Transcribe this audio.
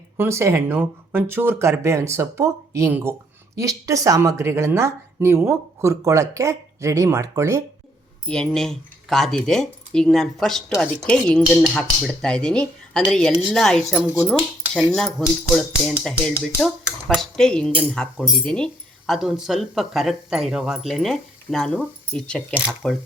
ಹುಣಸೆಹಣ್ಣು, ಒಂಚೂರು ಕರಿಬೇವಿನ ಸೊಪ್ಪು, ಇಂಗು. ಇಷ್ಟು ಸಾಮಗ್ರಿಗಳನ್ನು ನೀವು ಹುರ್ಕೊಳ್ಳೋಕ್ಕೆ ರೆಡಿ ಮಾಡ್ಕೊಳ್ಳಿ. ಎಣ್ಣೆ ಕಾದಿದೆ. ಈಗ ನಾನು ಫಸ್ಟು ಅದಕ್ಕೆ ಇಂಗನ್ನು ಹಾಕಿಬಿಡ್ತಾ ಇದ್ದೀನಿ. ಅಂದರೆ ಎಲ್ಲ ಐಟಮ್ಗೂ ಚೆನ್ನಾಗಿ ಹೊಂದ್ಕೊಳ್ಳುತ್ತೆ ಅಂತ ಹೇಳಿಬಿಟ್ಟು ಫಸ್ಟೇ ಇಂಗನ್ನು ಹಾಕ್ಕೊಂಡಿದ್ದೀನಿ. ಅದೊಂದು ಸ್ವಲ್ಪ ಕರಗ್ತಾ ಇರೋವಾಗಲೇ ನಾನು ಈ ಚಕ್ಕೆ ಹಾಕ್ಕೊಳ್ತೀನಿ.